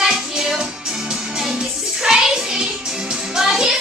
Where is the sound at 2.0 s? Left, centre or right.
Centre.